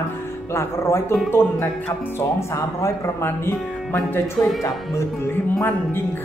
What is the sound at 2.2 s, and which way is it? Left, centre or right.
Speech, left.